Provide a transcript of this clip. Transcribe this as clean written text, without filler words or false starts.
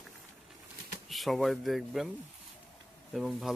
সবাই দেখবেন এবং ভালো।